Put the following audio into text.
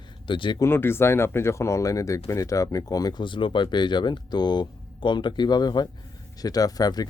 তো যে কোনো ডিজাইন আপনি যখন অনলাইনে দেখবেন, এটা আপনি কমে খুঁজলেও পেয়ে যাবেন। তো কমটা কীভাবে হয় সেটা ফ্যাব্রিক।